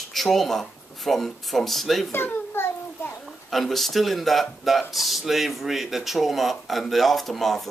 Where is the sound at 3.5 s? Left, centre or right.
Centre.